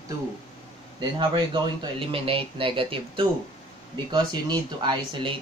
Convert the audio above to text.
2. Then how are you going to eliminate negative 2? Because you need to isolate